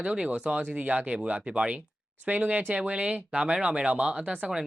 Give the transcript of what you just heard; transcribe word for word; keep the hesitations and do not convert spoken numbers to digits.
ချုပ်တွေကိုစောစောစီးစီးရခဲ့ဖူးတာဖြစ်ပါတယ်။စပိန်လူငယ်ချယ်ပွင့်လင်းလာမိုင်းရာမဲတော်မှာအသက်ဆယ့်ခုနစ်